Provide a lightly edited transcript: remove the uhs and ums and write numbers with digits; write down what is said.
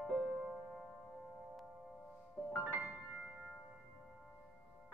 (no speech)